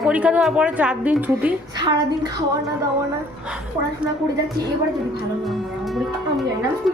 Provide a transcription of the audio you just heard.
পরীক্ষা দেওয়ার পরে 4 দিন ছুটি। সারাদিন খাওয়া না দাওয়া না, পড়াশোনা করে যাচ্ছি। এবারে যদি ভালো না হয় আমার পরীক্ষা, আমি জানি না, আমি।